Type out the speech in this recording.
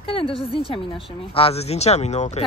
Kalendarz ze zdjęciami naszymi. A, ze zdjęciami, no okej.